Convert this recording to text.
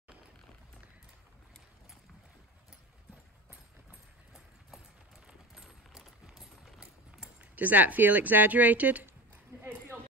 Does that feel exaggerated? It feels.